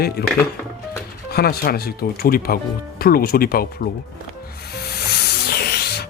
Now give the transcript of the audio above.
이렇게 하나씩 하나씩 또 조립하고 풀르고 조립하고 풀르고.